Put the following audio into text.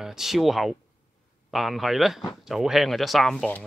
超厚，但係咧就好輕嘅啫，3磅。